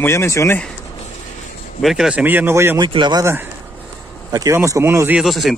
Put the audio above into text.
Como ya mencioné, ver que la semilla no vaya muy clavada. Aquí vamos como unos 10, 12 centímetros.